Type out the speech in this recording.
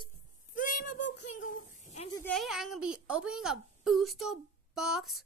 Flammable Kringle, and today I'm going to be opening a booster box.